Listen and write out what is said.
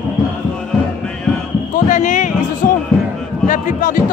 Condamnés, et ce sont la plupart du temps.